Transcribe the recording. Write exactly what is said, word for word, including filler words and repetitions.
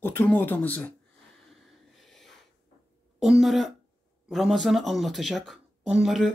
Oturma odamızı. Onlara Ramazan'ı anlatacak, onları